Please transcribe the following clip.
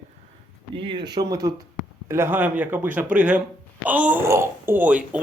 І що ми тут лягаємо, як обычно, пригаємо. О, ой.